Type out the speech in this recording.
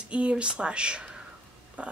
Eve slash.